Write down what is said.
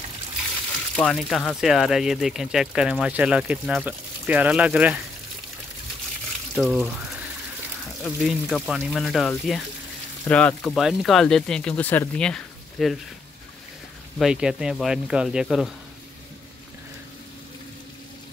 पानी कहाँ से आ रहा है ये देखें, चेक करें, माशाल्लाह कितना प्यारा लग रहा है। तो अभी इनका पानी मैंने डाल दिया, रात को बाहर निकाल देते हैं क्योंकि सर्दियाँ, फिर भाई कहते हैं बाहर निकाल दिया करो।